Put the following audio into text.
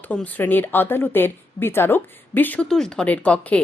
প্রথম শ্রেণীর আদালতের বিচারক বিশ্বতোষ ধরের কক্ষে।